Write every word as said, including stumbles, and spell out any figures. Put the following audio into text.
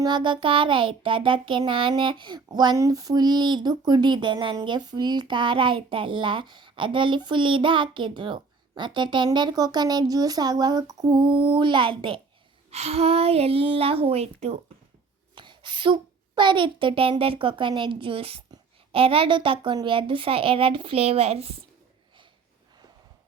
ತಿನ್ನುವಾಗ ಖಾರ ಆಯಿತು, ಅದಕ್ಕೆ ನಾನೇ ಒಂದು ಫುಲ್ ಇದು ಕುಡಿದೆ. ನನಗೆ ಫುಲ್ ಖಾರ ಆಯ್ತಲ್ಲ, ಅದರಲ್ಲಿ ಫುಲ್ ಇದು ಹಾಕಿದರು. ಮತ್ತು tender coconut juice ಆಗುವಾಗ ಕೂಲ್ ಆದೆ. ಹಾ, ಎಲ್ಲ ಹೋಯಿತು. ಸೂಪರ್ ಇತ್ತು tender coconut juice. ಎರಡು ತಗೊಂಡ್ವಿ, ಅದು ಸಹ ಎರಡು ಫ್ಲೇವರ್ಸ್.